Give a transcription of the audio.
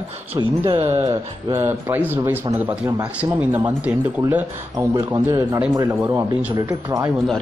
So இந்த price revise பண்ணது பார்த்தீங்கன்னா மேக்ஸிமம் இந்த மந்த் எண்டுக்குள்ளே உங்களுக்கு வந்து நடைமுறையில் வரும் அப்படின்னு சொல்லிட்டு ட்ராய் வந்து.